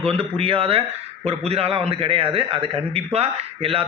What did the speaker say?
வந்து புரியாத ஒரு புதிராலாம் வந்து கிடையாது. அது கண்டிப்பாக எல்லா.